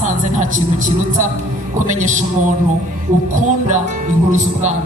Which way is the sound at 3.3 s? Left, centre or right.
Right.